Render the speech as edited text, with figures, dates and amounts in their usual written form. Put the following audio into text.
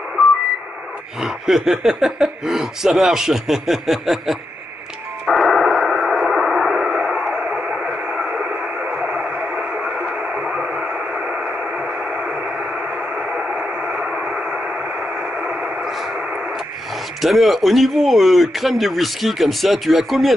Ça marche. Mais au niveau crème de whisky comme ça, tu as combien